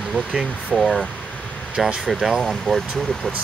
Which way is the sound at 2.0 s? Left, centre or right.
Centre.